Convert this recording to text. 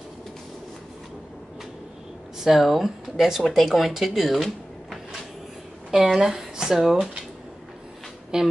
So that's what they're going to do. And so, in